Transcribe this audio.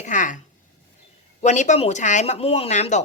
ค่ะ วันนี้ป้าหมูใช้มะม่วงน้ำดอก